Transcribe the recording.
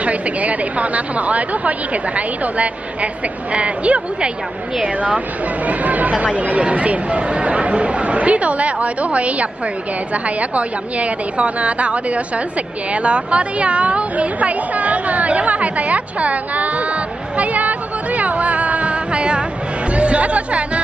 去食嘢嘅地方啦，同埋我哋都可以其實喺呢度咧食，呢個好似係飲嘢咯。等我認一認先。呢度咧，我哋都可以入去嘅，就係一個飲嘢嘅地方啦。但係我哋就想食嘢咯。我哋有免費衫啊，因為係第一場啊，係啊，個個都有啊，係啊，一個場啊。